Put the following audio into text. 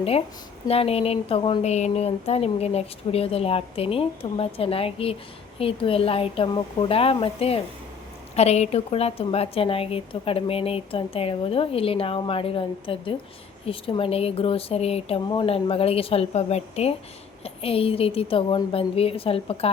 ನಾನು ಏನೇನು ತೊಗೊಂಡೆ ಏನು ಅಂತ ನಿಮಗೆ ನೆಕ್ಸ್ಟ್ ವಿಡಿಯೋದಲ್ಲಿ ಹಾಕ್ತೀನಿ. ತುಂಬ ಚೆನ್ನಾಗಿ ಇತ್ತು ಎಲ್ಲ ಐಟಮ್ಮು ಕೂಡ, ಮತ್ತು ರೇಟು ಕೂಡ ತುಂಬ ಚೆನ್ನಾಗಿತ್ತು, ಕಡಿಮೆನೇ ಇತ್ತು ಅಂತ ಹೇಳ್ಬೋದು. ಇಲ್ಲಿ ನಾವು ಮಾಡಿರೋವಂಥದ್ದು ಇಷ್ಟು ಮನೆಗೆ ಗ್ರೋಸರಿ ಐಟಮ್ಮು, ನನ್ನ ಮಗಳಿಗೆ ಸ್ವಲ್ಪ ಬಟ್ಟೆ ಈ ರೀತಿ ತೊಗೊಂಡು ಬಂದ್ವಿ. ಸ್ವಲ್ಪ.